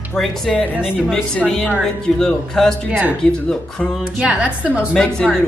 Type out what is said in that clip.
Breaks it, and then you mix it in with your little custard, so it gives it a little crunch. Yeah, that's the most fun part. Makes it a little